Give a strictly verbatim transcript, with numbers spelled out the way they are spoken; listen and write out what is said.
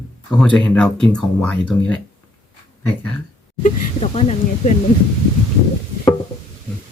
ก็คงจะเห็นเรากินของหวานอยู่ตรงนี้แหละ นะคะ แต่ว่านั่นไงเพื่อนมึง